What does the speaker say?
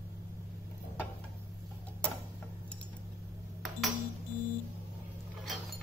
(no speech)